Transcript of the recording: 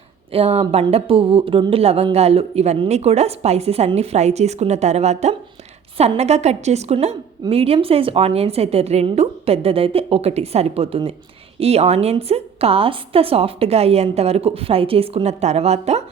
బండ పువ్వు, 2 లవంగాలు, ఇవన్నీ కూడా స్పైసెస్ అన్నీ ఫ్రై చేసుకున్న తర్వాత సన్నగా కట్ చేసుకున్న medium size onions అయితే 2, పెద్దదైతే 1 సరిపోతుంది. ఈ ఆనియన్స్ కాస్త సాఫ్ట్గా అయ్యేంత వరకు ఫ్రై చేసుకున్న తర్వాత.